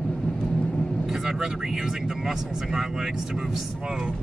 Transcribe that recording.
Because I'd rather be using the muscles in my legs to move slow.